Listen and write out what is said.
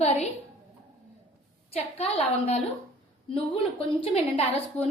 చెక్క లవంగాలు, నువ్వులు కొంచెమేనండి, అర స్పూను.